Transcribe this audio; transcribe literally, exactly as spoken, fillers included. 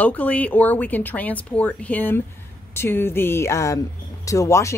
Locally, or we can transport him to the um, to the Washington.